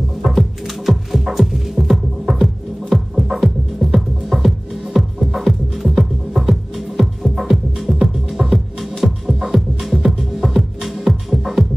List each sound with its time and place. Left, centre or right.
0.2 s music: centre